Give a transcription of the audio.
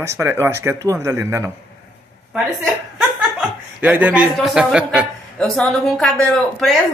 Mas eu acho que é tu, Andrelina, né não? Pareceu. E aí, Demi? Eu só ando com o cabelo preso.